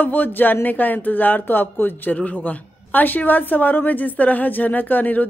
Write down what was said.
वो जानने का इंतजार तो आपको जरूर होगा। आशीर्वाद समारोह में जिस तरह झनक अनिरुद्ध।